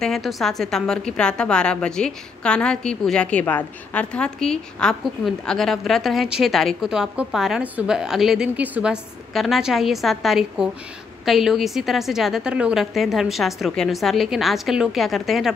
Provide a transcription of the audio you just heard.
हैं तो 7 सितंबर की प्रातः 12 बजे कान्हा की पूजा के बाद, अर्थात कि आपको अगर आप व्रत रहें 6 तारीख को तो आपको पारण सुबह अगले दिन की सुबह करना चाहिए 7 तारीख को। कई लोग इसी तरह से ज़्यादातर लोग रखते हैं धर्मशास्त्रों के अनुसार, लेकिन आजकल लोग क्या करते हैं,